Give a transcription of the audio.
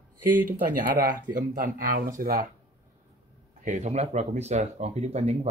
Khi chúng ta nhả ra thì âm thanh out nó sẽ là hệ thống left right mixer, còn khi chúng ta nhấn vào.